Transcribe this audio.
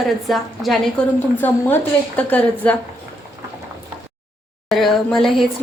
करत जा, जेणेकरून तुमचं मत व्यक्त करत जा. तर मला हेच.